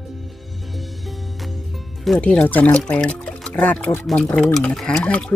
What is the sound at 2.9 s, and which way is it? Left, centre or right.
Water, centre.